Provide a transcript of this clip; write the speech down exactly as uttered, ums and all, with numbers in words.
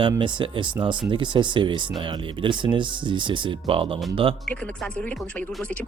Dinlenmesi esnasındaki ses seviyesini ayarlayabilirsiniz zil sesi bağlamında. Yakınlık sensörüyle konuşmayı durdur seçim.